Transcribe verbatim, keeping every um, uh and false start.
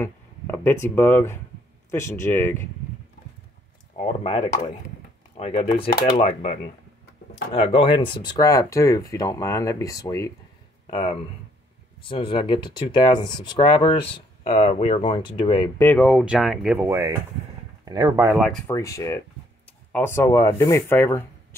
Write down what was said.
A Bitsy Bug fishing jig automatically. All you gotta do is hit that like button. Uh, go ahead and subscribe too if you don't mind. That'd be sweet. Um, as soon as I get to two thousand subscribers, uh, we are going to do a big old giant giveaway. And everybody likes free shit. Also, uh, do me a favor.